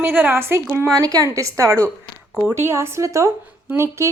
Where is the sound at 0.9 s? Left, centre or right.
Right.